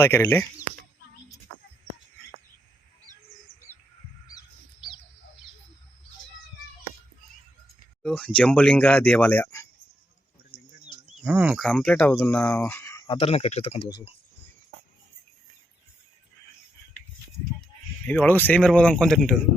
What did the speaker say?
ಹಾಕ್ಯಾರ ಇಲ್ಲಿ. ಇದು ಜಂಬುಲಿಂಗ ದೇವಾಲಯ. ಕಂಪ್ಲೀಟ್ ಅದನ್ನ ಅದನ್ನ ಕಟ್ಟಿರ್ತಕ್ಕಂಥ ಹೊಸ. ಮೇಬಿ ಒಳಗೂ ಸೇಮ್ ಇರ್ಬೋದು ಅನ್ಕೊಂತೀನಿ.